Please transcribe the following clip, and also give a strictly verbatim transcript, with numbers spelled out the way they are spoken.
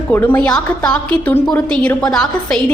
கொடுமையாக தாக்கி துன்புறுத்தி இருப்பதாக செய்தி.